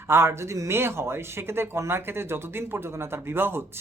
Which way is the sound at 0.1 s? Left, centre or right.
Right.